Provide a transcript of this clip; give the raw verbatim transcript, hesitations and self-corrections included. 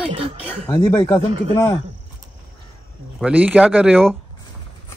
हाँ जी भाई, कसम कितना? वली, क्या कर रहे हो?